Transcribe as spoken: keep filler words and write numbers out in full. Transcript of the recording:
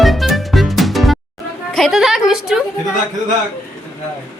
খাইতে থাক মিষ্টু। খেতে থাক, খেতে থাক।